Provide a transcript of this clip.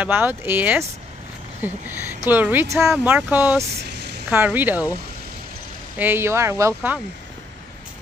About is Clarita Marcos Carrido. There you are. Welcome.